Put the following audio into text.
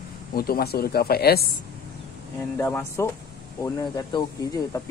Untuk masuk dekat 5S. And dah masuk, owner kata okey je, tapi